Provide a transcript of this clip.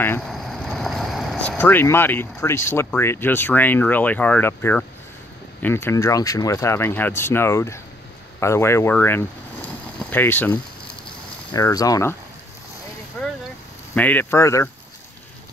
It's pretty muddy, pretty slippery. It just rained really hard up here in conjunction with having had snowed. By the way, we're in Payson, Arizona. Made it further. Made it further.